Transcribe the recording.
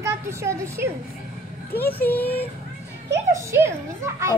Forgot to show the shoes. Casey! Here are the shoes.